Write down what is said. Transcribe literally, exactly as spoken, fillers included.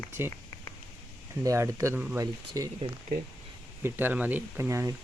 എന്റെ അടുത്തതും വലിച്ച് എടുത്ത് ഇട്ടാൽ മതി. ഇപ്പം ഞാൻ.